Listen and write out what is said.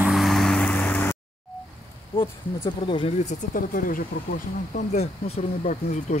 От ми це продовження. Дивіться, ця територія вже прокошена. Там, де мусорний бак внизу, теж.